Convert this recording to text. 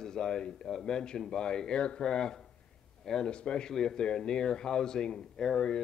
As I mentioned, by aircraft, and especially if they are near housing areas.